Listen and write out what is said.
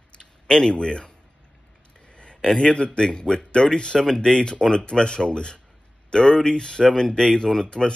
Anywhere. And here's the thing. We're 37 days on the threshold. 37 days on the threshold.